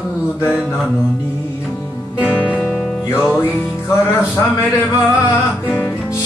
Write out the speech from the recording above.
腕なのに、酔いから覚めれば。